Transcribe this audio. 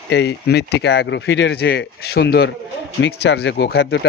এই মৃত্তিকা অ্যাগ্রোফিডের যে সুন্দর মিক্সচার যে গোখাদ্যটা।